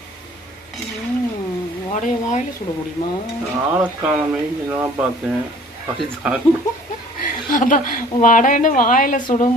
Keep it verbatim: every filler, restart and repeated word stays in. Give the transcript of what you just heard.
ம், வடைய வாயில சுட முடியுமா? ஆளக்கானமே என்னதான் பார்த்தேன், பசி தாங்க. அதான் வடைன்னு வாயில சுடும்.